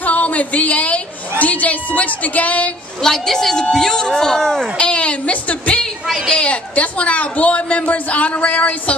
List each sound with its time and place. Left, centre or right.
0.0 s a sound: left
1.4 s speech: left
3.0 s speech: centre
4.7 s a woman's voice: left
6.0 s a woman's voice: centre
6.3 s speech: left